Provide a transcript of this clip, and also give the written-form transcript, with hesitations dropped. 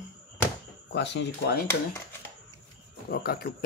440, né? Vou colocar aqui o